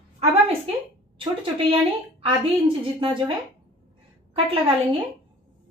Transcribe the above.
अब हम इसके छोटे छोटे यानी आधी इंच जितना जो है कट लगा लेंगे।